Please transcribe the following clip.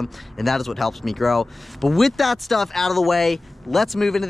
And that is what helps me grow. But with that stuff out of the way, let's move into